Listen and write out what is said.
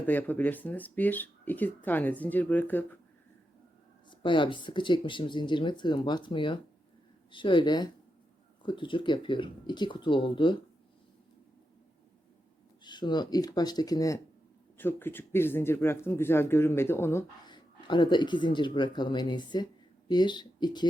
Da yapabilirsiniz. 1, 2 tane zincir bırakıp bayağı bir sıkı çekmişim zincirimi, tığım batmıyor. Şöyle kutucuk yapıyorum. 2 kutu oldu. Şunu ilk baştakine çok küçük bir zincir bıraktım. Güzel görünmedi. Onu arada 2 zincir bırakalım en iyisi. 1, 2.